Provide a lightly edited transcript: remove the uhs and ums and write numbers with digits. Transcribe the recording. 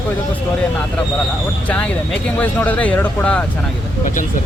ಇದಕ್ಕೂ ಸ್ಟೋರಿಯನ್ನು ಆ ಥರ ಬರಲ್ಲ. ಒಟ್ಟು ಚೆನ್ನಾಗಿದೆ. ಮೇಕಿಂಗ್ ವೈಸ್ ನೋಡಿದ್ರೆ ಎರಡು ಕೂಡ ಚೆನ್ನಾಗಿದೆ. ಬಚ್ಚನ್ ಸರ್.